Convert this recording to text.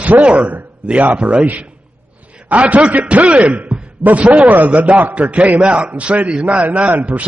Before the operation. I took it to him before the doctor came out and said he's 99%